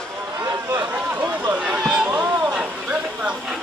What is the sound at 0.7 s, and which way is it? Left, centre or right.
Run, right.